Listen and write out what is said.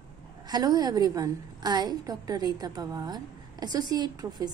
Hello everyone, I, Dr. Reeta Pawar, Associate Professor.